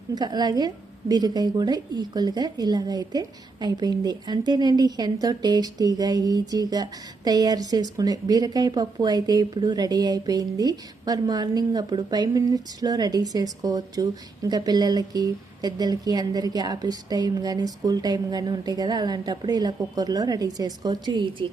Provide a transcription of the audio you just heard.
ఇంకా అలాగే బీరకాయ కూడా ఈక్వల్గా ఇలాగైతే అయిపోయింది. అంతేనండి, ఎంతో టేస్టీగా ఈజీగా తయారు చేసుకునే బీరకాయ పప్పు అయితే ఇప్పుడు రెడీ అయిపోయింది. మరి మార్నింగ్ అప్పుడు 5 మినిట్స్లో రెడీ చేసుకోవచ్చు. ఇంకా పిల్లలకి పెద్దలకి అందరికీ ఆఫీస్ టైం కానీ స్కూల్ టైం కానీ ఉంటాయి కదా, అలాంటప్పుడు ఇలా కుక్కర్లో రెడీ చేసుకోవచ్చు ఈజీ.